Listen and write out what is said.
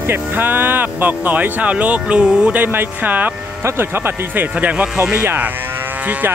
เก็บภาพบอกต่อให้ชาวโลกรู้ได้ไหมครับถ้าเกิดเขาปฏิเสธแสดงว่าเขาไม่อยากที่จะ